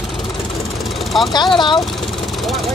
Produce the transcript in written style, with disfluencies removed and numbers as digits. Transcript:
Còn cái ở đâu?